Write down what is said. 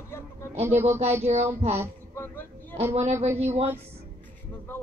And it will guide your own path. And whenever He wants,